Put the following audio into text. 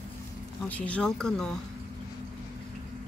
Очень жалко, но.